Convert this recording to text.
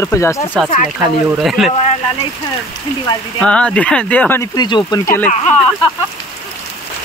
बर्फ जास्त साचलाय, खाली येऊ राहिलंय. देवाला लई थंडी वाजली. हा, देवाने फ्रीज ओपन केलंय.